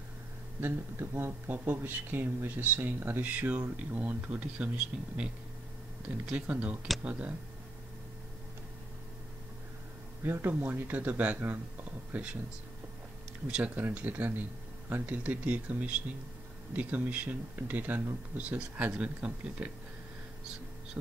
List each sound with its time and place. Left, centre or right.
0.6 s speech: right; by 5.3 s centre
6.3 s speech: centre
10.2 s speech: right
12.1 s speech: centre
13.7 s speech: right